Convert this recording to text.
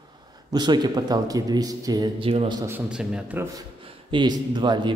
Высокие потолки 290 сантиметров. Есть два лифта.